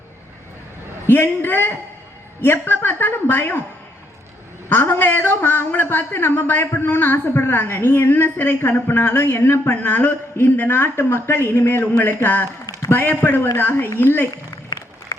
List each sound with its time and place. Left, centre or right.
1.0 s a man's voice: left
4.7 s a man's voice: left
14.7 s applause: left